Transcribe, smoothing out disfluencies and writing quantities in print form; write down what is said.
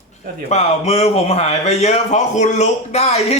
ก็เดียว เปล่ามือผมหายไปเยอะเพราะคุณลุกได้